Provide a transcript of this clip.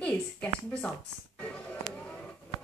is getting results.